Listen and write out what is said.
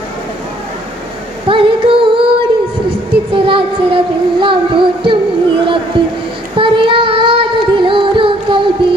പലകോടി സൃഷ്ടിച്ചരാച്ചരമെല്ലാം പോറ്റും നീ റബ്ബ്, പറയാത്തതിലോരോ കൽബിലും.